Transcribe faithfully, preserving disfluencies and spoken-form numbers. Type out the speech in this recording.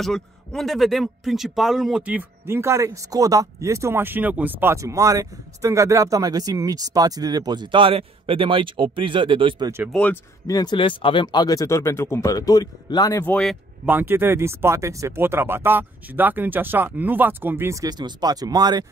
Unde vedem principalul motiv din care Skoda este o mașină cu un spațiu mare. Stânga-dreapta mai găsim mici spații de depozitare. Vedem aici o priză de doisprezece volți. Bineînțeles, avem agățători pentru cumpărături. La nevoie, banchetele din spate se pot rabata și dacă nici așa nu v-ați convins că este un spațiu mare,